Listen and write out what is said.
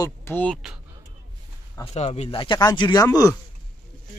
Pult avtomobilda. Aka, qancha yurgan bu?